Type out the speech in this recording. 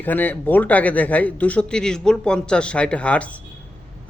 এখানে ভোল্ট আগে দেখাই, 230 volt 50-60 hertz.